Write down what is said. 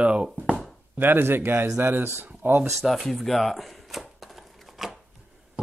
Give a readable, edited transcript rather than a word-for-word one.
So that is it, guys. That is all the stuff you've got.